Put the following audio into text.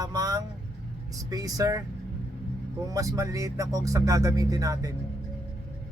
Tamang spacer kung mas maliit na cogs ang gagamitin natin.